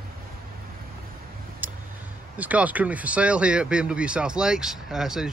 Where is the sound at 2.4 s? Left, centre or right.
Centre.